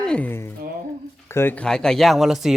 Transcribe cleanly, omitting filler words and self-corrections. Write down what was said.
เคยขายไก่ย่างวันละ